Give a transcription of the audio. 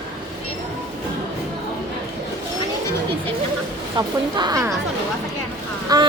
อันนี้จะอยู่ในเซ็ตนะคะ ขอบคุณค่ะ สดหรือว่าสแกนคะ